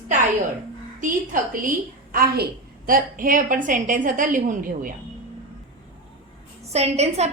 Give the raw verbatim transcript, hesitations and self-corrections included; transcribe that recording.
Tired. ती थकली आहे. तर हे आपण सेंटेन्स आता लिहून घेऊया. सेंटेन्स.